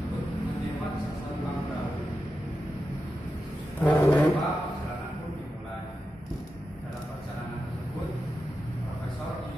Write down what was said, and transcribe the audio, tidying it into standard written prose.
Menyewa jasa tukang perahu. Setelah perjalanan pun dimulai. Dalam perjalanan tersebut, Profesor.